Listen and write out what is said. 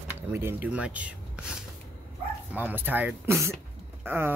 And we didn't do much. Mom was tired.